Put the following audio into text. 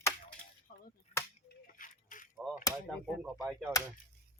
ขอไปตั้งพุ่งเข้าไปเจ้าเลย